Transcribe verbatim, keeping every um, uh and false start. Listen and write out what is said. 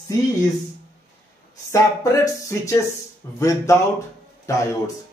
C is separate switches without diodes.